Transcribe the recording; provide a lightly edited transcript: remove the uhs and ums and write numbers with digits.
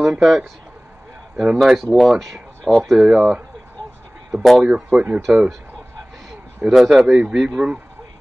Impacts and a nice launch off the ball of your foot and your toes. It does have a Vibram.